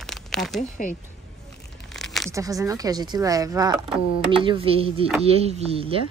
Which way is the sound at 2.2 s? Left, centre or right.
Centre.